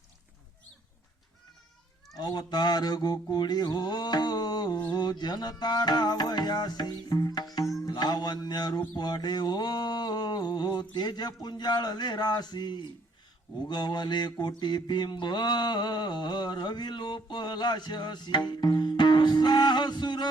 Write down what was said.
अवतार गोकुळी हो जनता रावयासी, लावण्य रूपडे हो तेज पुंजाळले रासी, उगवले कोटी बिंब रवी लोपला शशी, उत्साह सुर.